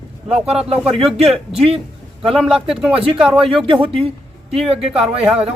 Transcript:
लवकरात लवकर योग्य जी कलम लागते किंवा जी कारवाई योग्य होती ती योग्य कारवाई ह्या.